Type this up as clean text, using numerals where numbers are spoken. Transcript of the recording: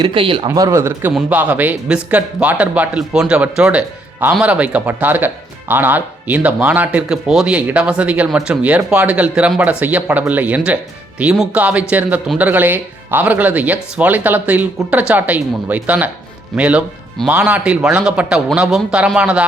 இருக்கையில் அமர்வதற்கு முன்பாகவே biscuit, water bottle போன்றவற்றோடு அமர வைக்கப்பட்டார்கள். ஆனால் இந்த மாநாட்டிற்கு போதிய இடவசதிகள் மற்றும் ஏற்பாடுகள் திறம்பட செய்யப்படவில்லை என்று திமுகவைச் சேர்ந்த தொண்டர்களே அவர்களது எக்ஸ் வலைதளத்தில் குற்றச்சாட்டை முன்வைத்தனர். மேலும் மாநாட்டில் வழங்கப்பட்ட உணவும் தரமானதாக